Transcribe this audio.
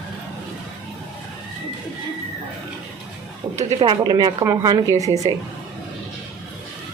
ఉత్తుత్తి పేపర్లు మీ అక్క మొహానికి వేసేసాయి.